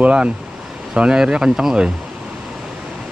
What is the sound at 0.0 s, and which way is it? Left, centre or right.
Speech, right.